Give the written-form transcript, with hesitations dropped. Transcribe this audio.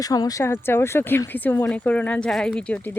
সমস্যা হচ্ছে, অবশ্য কেউ কিছু মনে করো না যারা এই ভিডিওটি।